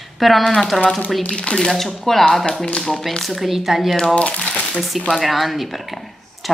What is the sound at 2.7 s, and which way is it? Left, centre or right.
Speech, centre.